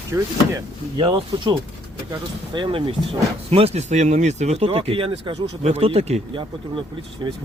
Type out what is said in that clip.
Чуєте чи ні? Я вас почув. Я кажу, стаємо на місці, шановні. В смислі стоїмо на місці? Ви хто такий? Доки я не скажу, що треба Ви хто їхати. такий? Я патрульна поліція Чернівецької.